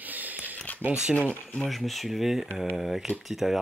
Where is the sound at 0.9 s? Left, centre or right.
Right.